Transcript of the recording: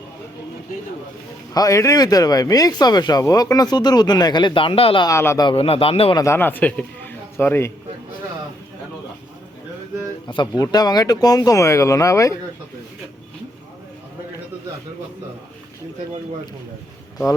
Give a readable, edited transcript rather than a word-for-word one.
হ্যাঁ, এটার ভিতরে ভাই মিক্স হবে সব, ও কোনো সুদূর বুদুর নাই, খালি দানটা আলাদা হবে। না দান নেবো না, দান আছে, সরি। আচ্ছা, বুটটা ভাঙা একটু কম কম হয়ে গেল না ভাই? আপনাকে সাথে যে হাঁসের বাচ্চা 3-4 মাস বয়স মনে হয়। তাহলে।